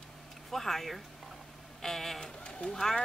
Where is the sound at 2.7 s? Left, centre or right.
Centre.